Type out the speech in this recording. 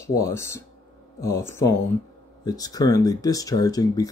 Plus phone. It's currently discharging.